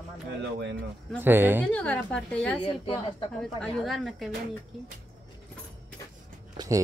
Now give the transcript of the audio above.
Es lo bueno. No, sí. Tiene hogar aparte ya, sí, puedo ayudarme que viene aquí. Sí.